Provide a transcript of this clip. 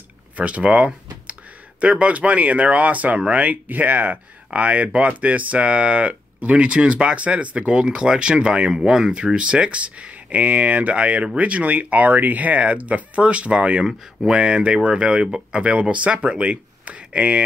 First of all, they're Bugs Bunny and they're awesome, right? Yeah, I had bought this Looney Tunes box set. It's the Golden Collection, volume 1 through 6. And I had originally already had the first volume when they were available separately. And